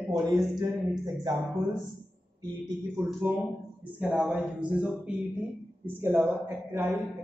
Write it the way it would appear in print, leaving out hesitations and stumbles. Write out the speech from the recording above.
Polyester and its examples, PET की full form, इसके अलावा uses of PET, इसके अलावा एक्राइल।